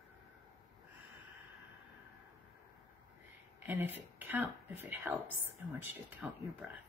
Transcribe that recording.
And if it helps, I want you to count your breath.